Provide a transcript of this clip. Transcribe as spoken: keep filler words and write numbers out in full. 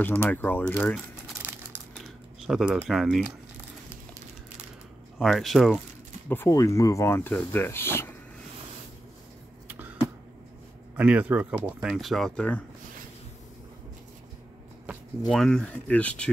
And Nightcrawlers, right? So I thought that was kind of neat. Alright, so before we move on to this, I need to throw a couple thanks out there. One is to